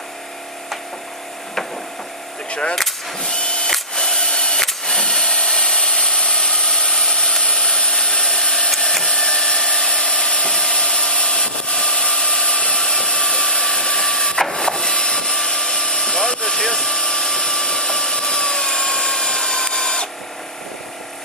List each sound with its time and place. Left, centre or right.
2.7 s vehicle: centre
3.3 s drill: left
4.8 s tools: centre
7.4 s a sound: left
9.0 s tools: left
12.8 s printer: left